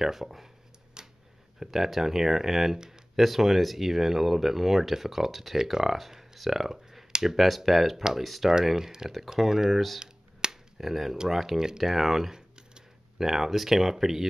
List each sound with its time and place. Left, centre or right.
0.0 s speech: centre
1.0 s a sound: centre
1.6 s speech: centre
9.9 s finger snapping: centre
10.8 s speech: centre
11.8 s computer keyboard: centre
13.3 s speech: centre